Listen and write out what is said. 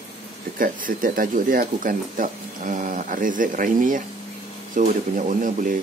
Dekat setiap tajuk dia aku akan letak RZ Rahimi lah. So dia punya owner boleh.